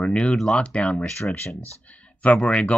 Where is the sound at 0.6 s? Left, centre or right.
Left.